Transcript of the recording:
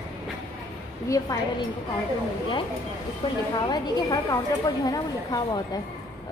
ये फाइनल इनको काउंटर मिल गया है, इस पर लिखा हुआ है, देखिए हर काउंटर पर जो है ना वो लिखा हुआ होता है।